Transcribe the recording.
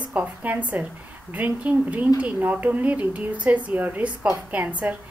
Of cancer. Drinking green tea not only reduces your risk of cancer,